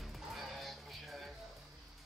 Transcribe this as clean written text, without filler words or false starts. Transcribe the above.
Jakože.